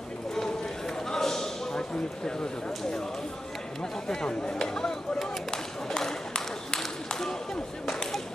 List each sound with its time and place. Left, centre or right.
1.1 s a sound: centre
4.1 s speech: centre
5.2 s run: centre